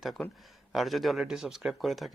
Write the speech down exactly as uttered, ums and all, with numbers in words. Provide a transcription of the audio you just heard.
থাকুন। আর যদি already subscribe করে থাকেন।